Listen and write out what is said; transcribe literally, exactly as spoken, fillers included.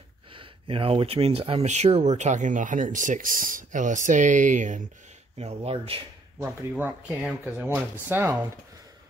You know, which means I'm sure we're talking a hundred and six L S A and, you know, large rumpity rump cam, 'cause I wanted the sound.